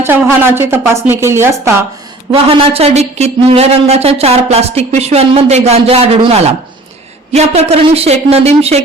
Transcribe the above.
वाहनाची तपासणी केली असता वाहनाच्या डिक्कीत निळ्या रंगाच्या चार प्लास्टिक पिशव्यांमध्ये गांजा आढळून आला. या प्रकरणी शेख नदीम शेख.